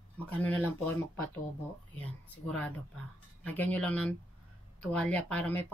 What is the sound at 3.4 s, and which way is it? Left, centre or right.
Speech, centre.